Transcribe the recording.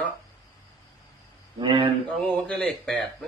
เนาะ แม่น งองูมันคือเลข 8 ม